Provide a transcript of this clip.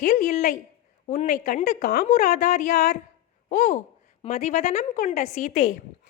இல்லை. உன்னை கண்டு காமுறாதார் யார்? ஓ மதிவதனம் கொண்ட சீதே!